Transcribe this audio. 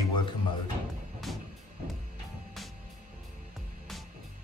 Worker mode.